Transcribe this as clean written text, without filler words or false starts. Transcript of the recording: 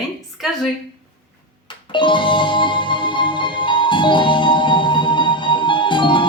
Скажи.